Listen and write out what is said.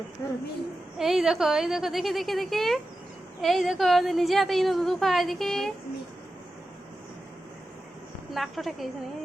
এই দেখো, এই দেখো, দেখি দেখি দেখি, এই দেখো, নিজে হাতে ইনো দুধ খায়, দেখি। নাকটা ঠেকে।